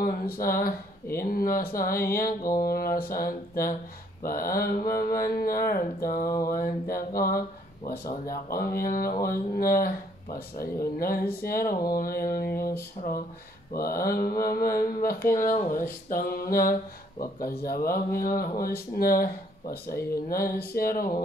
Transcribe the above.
أنثى إن سعيكم لشتى. فأما من أعطى واتقى وصدق بالحسنى فسييسره لليسرى. وأما من بخل واستغنى وكذب بالحسنى فسييسره.